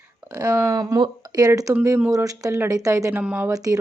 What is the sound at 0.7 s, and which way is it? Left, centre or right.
A woman's voice, right.